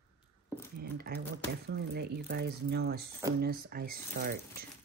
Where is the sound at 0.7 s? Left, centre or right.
Right.